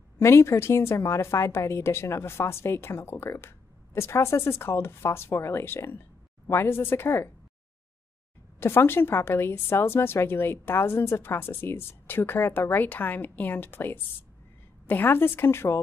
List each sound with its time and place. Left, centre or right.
0.2 s a woman's voice: left
8.5 s a woman's voice: left